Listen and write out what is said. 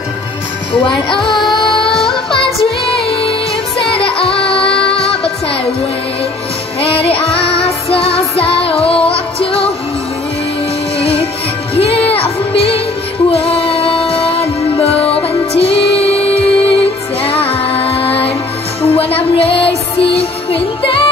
When all my dreams and the up away, and the answers are all up to me. Give me one moment in time when I'm racing with.